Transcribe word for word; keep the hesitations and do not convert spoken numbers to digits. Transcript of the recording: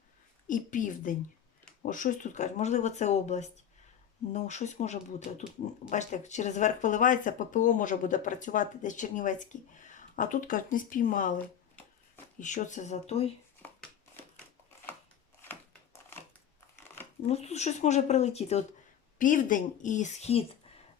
І південь. От щось тут кажуть, можливо, це область. Ну, щось може бути. Тут, бачите, як через верх виливається, П П О може буде працювати десь Чернівецький. А тут, кажуть, не спіймали. І що це за той? Ну, тут щось може прилетіти. От південь і схід.